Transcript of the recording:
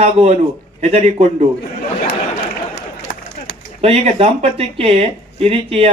ಆಗುವನು ಹೆದರಿಕೊಂಡು. So ಈಗ ದಾಂಪತ್ಯಕ್ಕೆ ಈ ರೀತಿಯ.